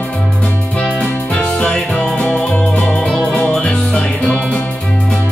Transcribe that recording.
This I know, this I know.